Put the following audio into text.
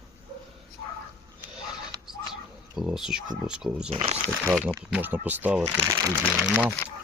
Полосочку обов'язково зараз так гарно тут можна поставити, бо слідів нема.